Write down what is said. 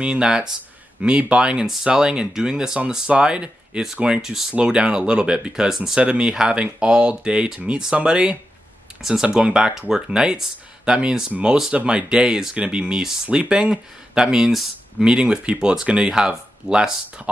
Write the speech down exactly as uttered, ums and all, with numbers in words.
Mean that me buying and selling and doing this on the side, it's going to slow down a little bit, because instead of me having all day to meet somebody, since I'm going back to work nights, that means most of my day is gonna be me sleeping. That means meeting with people, it's gonna have less